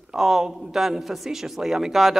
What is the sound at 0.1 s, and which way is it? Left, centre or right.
Speech, centre.